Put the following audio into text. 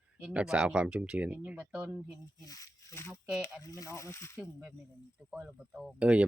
รักษาความชุ่มชื้น เห็นอยู่บ่ต้นเห็นเขาแกะอันนี้มันออกมาสิซึมแบบนี้เลยนี่ตัวก้อยเราบ่ตรง เอออย่า